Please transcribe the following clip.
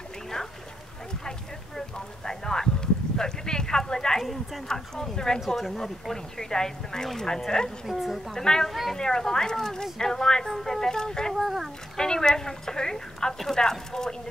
Female. They take her for as long as they like. So it could be a couple of days. Huck holds the record of 42 days the males had her. The males live in their alliance, and alliance is their best friend. Anywhere from 2 up to about 4.